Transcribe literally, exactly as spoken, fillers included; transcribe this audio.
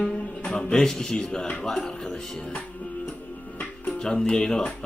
Lan beş kişiyiz be. Vay arkadaş ya. Canlı yayına bak.